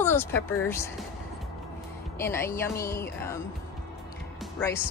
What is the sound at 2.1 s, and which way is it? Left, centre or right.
Speech, centre.